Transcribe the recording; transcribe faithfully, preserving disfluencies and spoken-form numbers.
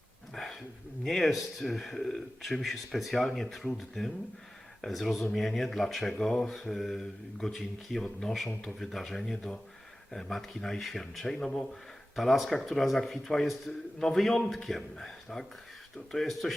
Nie jest czymś specjalnie trudnym zrozumienie, dlaczego godzinki odnoszą to wydarzenie do Matki Najświętszej, no bo ta laska, która zakwitła, jest no wyjątkiem, tak? To, to jest coś.